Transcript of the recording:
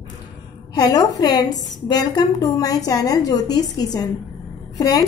Hello friends, welcome to my channel Jyoti's kitchen. Friends,